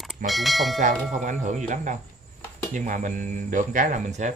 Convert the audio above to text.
Mà cũng không sao, cũng không ảnh hưởng gì lắm đâu. Nhưng mà mình được cái là mình sẽ.